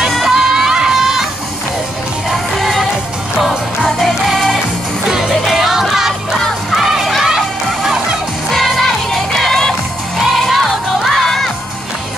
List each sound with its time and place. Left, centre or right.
0.0 s music: centre
2.2 s music: centre
8.5 s music: centre